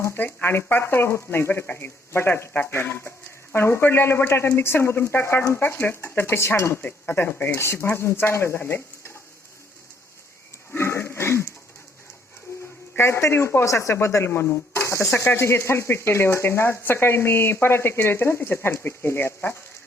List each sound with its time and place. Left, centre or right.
0.0 s speech: left
6.8 s speech: left
10.8 s a sound: left
13.0 s speech: left